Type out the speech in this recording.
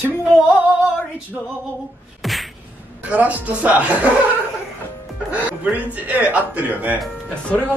もう一度。からしとさ、ブリーチ A 合ってるよね。いや、それは。